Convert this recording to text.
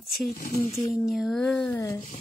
Tshwj ntse nyias.